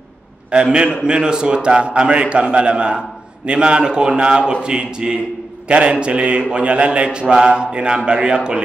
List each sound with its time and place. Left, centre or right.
0.5 s a man's voice: centre